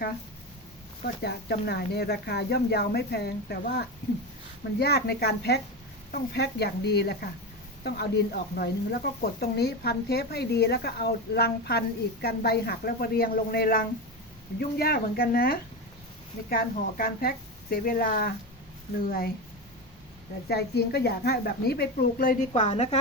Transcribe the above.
ก็จะจำหน่ายในราคาย่อมเยาไม่แพง แต่ว่า มันยากในการแพ็คต้องแพ็คอย่างดีแหละค่ะ ต้องเอาดินออกหน่อยนึงแล้วก็กดตรงนี้พันเทปให้ดี แล้วก็เอาลังพันอีกกันใบหักแล้วก็เรียงลงในลัง ยุ่งยากเหมือนกันนะ ในการห่อการแพ็คเสียเวลาเหนื่อย แต่ใจจริงก็อยากให้แบบนี้ไปปลูกเลยดีกว่านะคะ